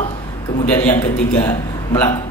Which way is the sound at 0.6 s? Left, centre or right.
Centre.